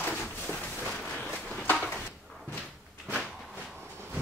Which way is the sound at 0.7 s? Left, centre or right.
Left.